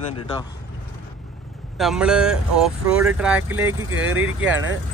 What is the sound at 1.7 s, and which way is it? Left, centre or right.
Speech, centre.